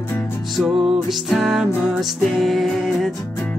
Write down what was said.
So this time must end.